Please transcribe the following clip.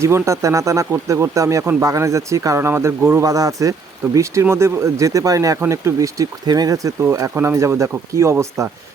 জীবনটা তেনা তেনা করতে করতে আমি এখন বাগানে যাচ্ছি, কারণ আমাদের গরু বাঁধা আছে। তো বৃষ্টির মধ্যে যেতে পারি না, এখন একটু বৃষ্টি থেমে গেছে, তো এখন আমি যাব। দেখো কি অবস্থা।